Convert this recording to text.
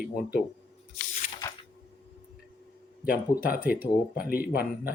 hontu. Yambuddhaseṭṭho parivaṇṇayī